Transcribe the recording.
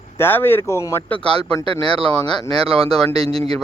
தேவை இருக்கவங்க மட்டும் கால் பண்ணிட்டு நேரில் வாங்க. நேரில் வந்து வண்டி இன்ஜின் கியர்.